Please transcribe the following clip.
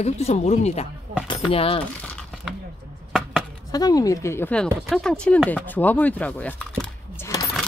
가격도 전 모릅니다. 그냥 사장님이 이렇게 옆에다 놓고 탕탕 치는데 좋아 보이더라고요. 자,